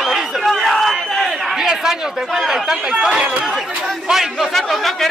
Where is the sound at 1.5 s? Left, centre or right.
Centre.